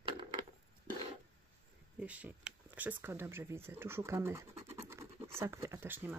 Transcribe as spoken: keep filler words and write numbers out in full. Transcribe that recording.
Jeśli wszystko dobrze widzę, tu szukamy sakwy, a też nie ma.